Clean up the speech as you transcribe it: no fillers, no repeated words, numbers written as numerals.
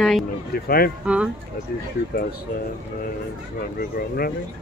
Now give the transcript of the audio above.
95. Oo. That is 2,200 kroner, I think.